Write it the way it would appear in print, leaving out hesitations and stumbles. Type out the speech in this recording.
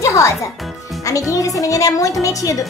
De rosa. Amiguinhos, esse menino é muito metido.